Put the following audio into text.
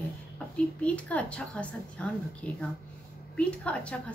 अपनी पीठ का अच्छा खासा ध्यान रखिएगा। पीठ का अच्छा खासा।